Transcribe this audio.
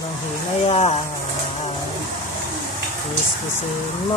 Nanghinayang. Kiskisin mo.